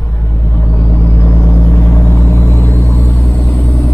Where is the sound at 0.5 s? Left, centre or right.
Left.